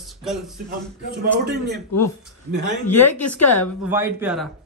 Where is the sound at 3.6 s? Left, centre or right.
Centre.